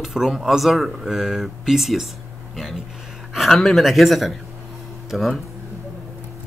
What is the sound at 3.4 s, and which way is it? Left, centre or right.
Speech, centre.